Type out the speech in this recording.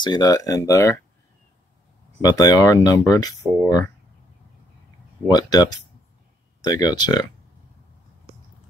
See that in there, but they are numbered for what depth they go to.